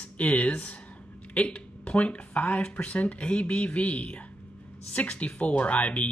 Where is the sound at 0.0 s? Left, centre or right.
Left.